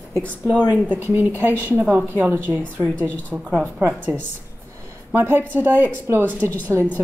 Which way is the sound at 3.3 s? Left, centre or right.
Centre.